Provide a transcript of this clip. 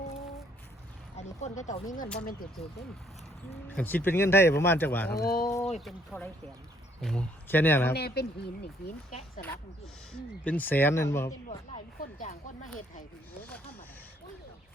อันนี้คนก็เจ้ามีเงินบ่แม่นเจ็บๆเด้ คันคิดเป็นเงินไทยประมาณจักบาทครับ โอ้ยเป็นเท่าไรแสน โอ้แค่เนี้ยนะครับ แน่เป็นหินนี่หินแกะสลักจริง เป็นแสนนั่นบ่ครับ เป็นลวดลายมีคนจ้างคนมาเฮ็ดให้เพิ่นโอ้ยบ่ธรรมดา